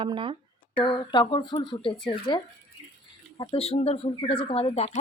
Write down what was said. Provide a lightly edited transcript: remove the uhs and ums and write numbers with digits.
না। তো টগর ফুল ফুটেছে, যে এত সুন্দর ফুল ফুটেছে তোমাদের দেখা।